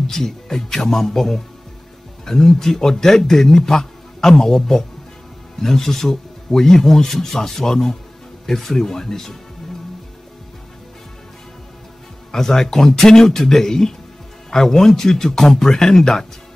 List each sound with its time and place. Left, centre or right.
0.0 s a man's voice: centre
12.3 s a man's voice: centre